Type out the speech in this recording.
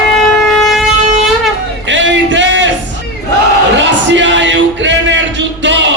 এই দেশ রাশিয়া ইউক্রেনের যুদ্ধ।